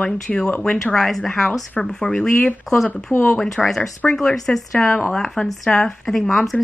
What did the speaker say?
Going to winterize the house for before we leave, close up the pool, winterize our sprinkler system, all that fun stuff. I think mom's gonna